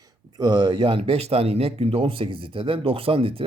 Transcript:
Yani 5 tane inek günde 18 litreden 90 litre.